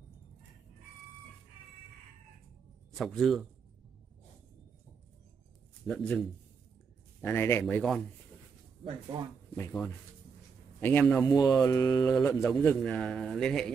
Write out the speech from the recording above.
Sọc dưa. Lợn rừng. Đàn này đẻ mấy con? 7 con. 7 con. Anh em nào mua lợn giống rừng là liên hệ.